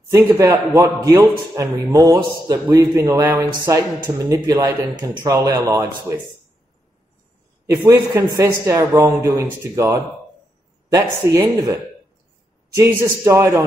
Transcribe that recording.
Think about what guilt and remorse that we've been allowing Satan to manipulate and control our lives with. If we've confessed our wrongdoings to God, that's the end of it. Jesus died on